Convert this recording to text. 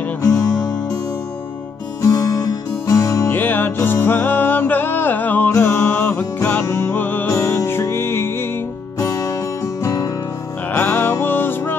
Yeah, I just climbed out of a cottonwood tree. I was